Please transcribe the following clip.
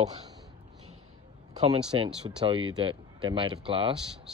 Common sense would tell you that they're made of glass.